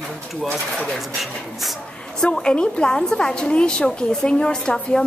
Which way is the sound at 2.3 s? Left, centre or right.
Centre.